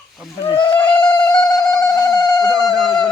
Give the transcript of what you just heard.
Udah.